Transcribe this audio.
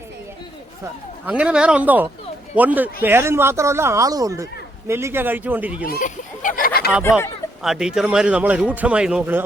അങ്ങനെ വേറെ ഉണ്ടോ? ഉണ്ട്. പേരിന് മാത്രമല്ല ആളും ഉണ്ട്. നെല്ലിക്ക കഴിച്ചുകൊണ്ടിരിക്കുന്നു. അപ്പോൾ ആ ടീച്ചർമാർ നമ്മളെ രൂക്ഷമായി നോക്കണം.